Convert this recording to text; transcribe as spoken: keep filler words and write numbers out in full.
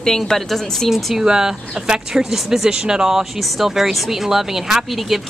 Thing, but it doesn't seem to uh, affect her disposition at all. She's still very sweet and loving and happy to give.